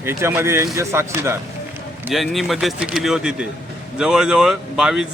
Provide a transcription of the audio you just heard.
याच्यामध्ये यांचे साक्षीदार ज्यांनी मध्यस्थी केली होती ते जवळजवळ 22.